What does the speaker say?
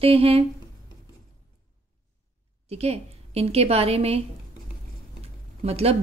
हैं, ठीक है, इनके बारे में, मतलब।